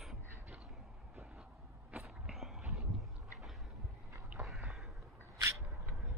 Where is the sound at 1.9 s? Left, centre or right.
Centre.